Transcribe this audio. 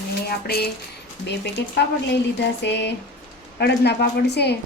અને આપણે બે પેકેટ પાપડ લઈ લીધા છે, અડદના પાપડ છે.